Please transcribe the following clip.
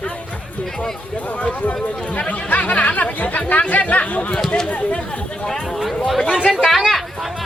ไปยืนข้างสนามนะไปยืนกลางเส้นนะ ไปยืนเส้นกลางอ่ะ